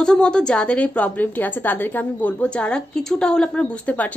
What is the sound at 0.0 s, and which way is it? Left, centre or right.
A woman's voice, centre.